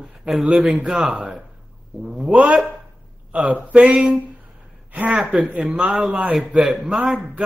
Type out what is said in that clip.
and living God. What a thing happened in my life that my